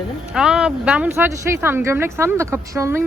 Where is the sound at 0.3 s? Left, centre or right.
Centre.